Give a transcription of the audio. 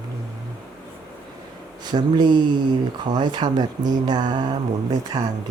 สำลีขอให้ทำแบบนี้นะ หมุนไปทาง